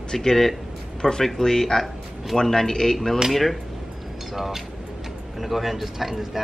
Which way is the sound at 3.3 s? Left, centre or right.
Centre.